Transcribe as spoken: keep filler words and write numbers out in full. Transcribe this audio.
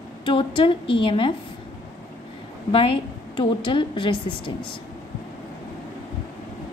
Total E M F by total resistance.